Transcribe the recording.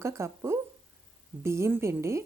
ఒక కప్పు బియ్యం పిండి.